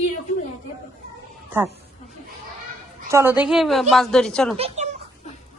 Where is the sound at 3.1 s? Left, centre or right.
Centre.